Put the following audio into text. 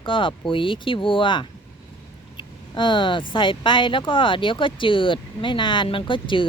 ก็ปุ๋ยขี้วัว ใส่ไปแล้วก็เดี๋ยวก็จืดไม่นานมันก็จืด